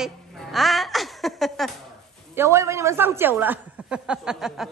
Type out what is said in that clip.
啊！有我以为你们上酒了。